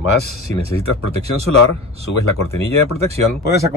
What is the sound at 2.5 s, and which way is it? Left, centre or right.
Speech, right.